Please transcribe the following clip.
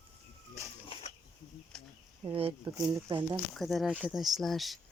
Evet, bugünlük benden bu kadar arkadaşlar.